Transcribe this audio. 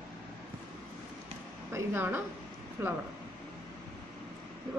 അപ്പം ഇതാണ് ഫ്ലവർ. ഇത്.